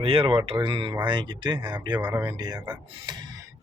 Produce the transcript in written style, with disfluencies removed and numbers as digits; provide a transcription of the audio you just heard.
Pier வாட்டருன்னு வாங்கிக்கிட்டு அப்படியே வர வேண்டியதான்.